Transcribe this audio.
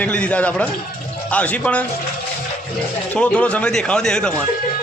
નીકળી દીધા છે આપણે. આવશે પણ થોડો થોડો સમય દેખાવ દે તમારે.